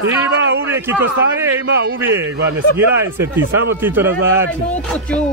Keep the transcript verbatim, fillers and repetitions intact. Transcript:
Ima uvijek i kostanje ima uvijek, ba ne skiraj se ti, samo ti to razvlači. Muku ću.